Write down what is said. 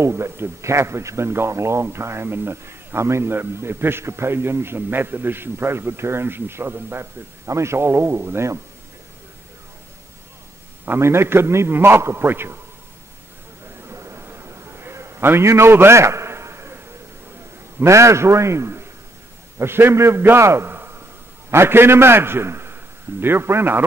That the Catholics been gone a long time, and the Episcopalians and Methodists and Presbyterians and Southern Baptists. I mean, it's all over with them. I mean, they couldn't even mock a preacher. I mean, you know that. Nazarenes, Assembly of God. I can't imagine. And dear friend, I don't